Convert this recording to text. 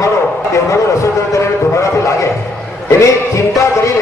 ધુમાડો બહેનોને રસોઈ કરે ત્યારે ધુમાડાથી લાગે એની ચિંતા કરીને.